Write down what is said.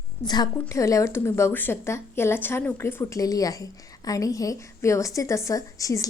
झाकून ठेवल्यावर तुम्ही बघू शकता याला छान उकळी फुटलेली आहे आणि हे व्यवस्थित असं शिजलं.